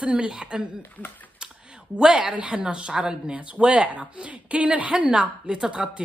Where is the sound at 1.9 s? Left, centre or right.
Right.